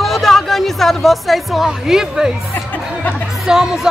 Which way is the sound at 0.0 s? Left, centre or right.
Centre.